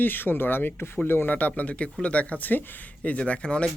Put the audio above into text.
সুন্দর। আমি একটু ফুললে ওনাটা আপনাদেরকে খুলে দেখাচ্ছি। এই যে দেখেন, অনেক।